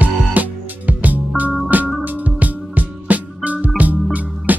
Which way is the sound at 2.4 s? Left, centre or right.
Right.